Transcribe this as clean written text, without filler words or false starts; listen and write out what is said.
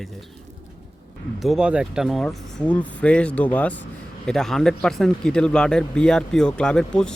দোবাজ একটা নর, full fresh দোবাজ। এটা 100% কিটেল ব্লাডের, বিআরপিও ক্লাবের।